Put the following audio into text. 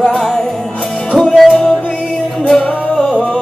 Could ever be enough.